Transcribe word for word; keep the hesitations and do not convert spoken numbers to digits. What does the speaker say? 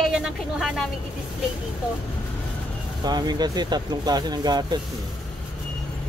Yan ang kinuha namin i-display dito. Sa amin kasi tatlong klase ng gatas eh.